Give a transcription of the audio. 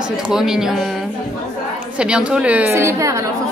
C'est trop mignon. C'est bientôt le... C'est l'hiver, alors faut